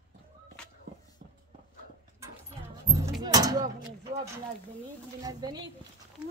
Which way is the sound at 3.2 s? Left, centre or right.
Centre.